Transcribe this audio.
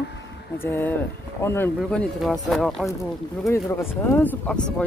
이제 오늘 물건이 들어왔어요. 아이고, 물건이 들어가서 박스.